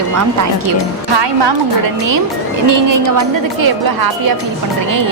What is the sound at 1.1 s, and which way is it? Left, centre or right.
Speech, right.